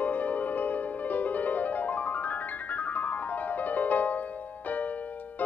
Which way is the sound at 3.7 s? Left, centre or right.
Left.